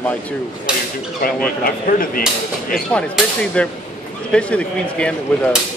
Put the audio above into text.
My two. Oh, you're doing, I'm working on. I've heard of the English game. It's fun. It's basically the Queen's Gambit with a.